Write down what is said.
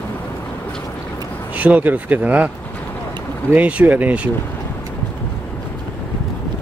シュノーケルつけてな。練習や練習。